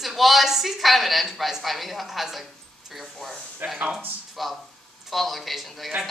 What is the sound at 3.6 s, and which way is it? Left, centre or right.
Speech, right.